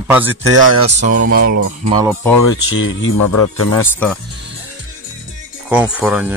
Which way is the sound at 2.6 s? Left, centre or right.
Left.